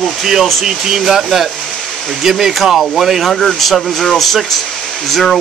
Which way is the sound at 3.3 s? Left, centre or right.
Centre.